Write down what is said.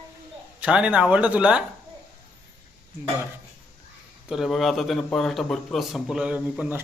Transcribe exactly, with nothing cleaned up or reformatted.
छान आहे ना? आवडलं तुला? बर, तर हे बघा, आता त्यानं पराठा भरपूर संपवला. मी पण नाश्ता.